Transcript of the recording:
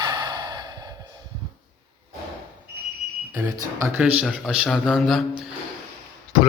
Evet arkadaşlar, aşağıdan da.